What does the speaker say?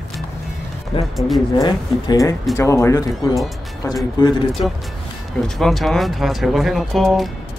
네, 여기 이제 밑에 밑작업 완료됐고요. 아까 저기 보여드렸죠? 그리고 주방창은 다 제거해놓고.